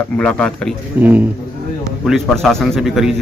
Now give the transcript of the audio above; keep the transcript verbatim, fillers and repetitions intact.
मुलाकात करी, पुलिस प्रशासन से भी करी।